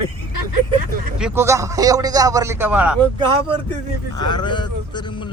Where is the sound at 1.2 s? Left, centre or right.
Centre.